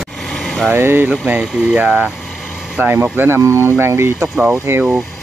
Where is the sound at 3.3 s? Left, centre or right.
Right.